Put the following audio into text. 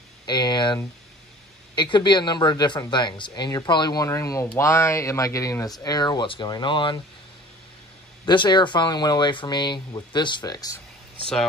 And it could be a number of different things. And you're probably wondering, well, why am I getting this error? What's going on? This error finally went away for me with this fix. So